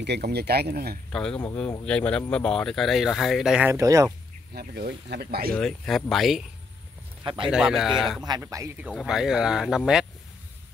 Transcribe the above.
Kia công dây cái đó nè. Trời ơi, có một dây mà nó mới bò đi coi đây là hai, đây 2,5 mét không? 2,5 mét, 2,7 mét. 2,7 mét. 2,7 qua bên kia là cũng 2,7 mét, cái trụ 2,7 là 5 mét.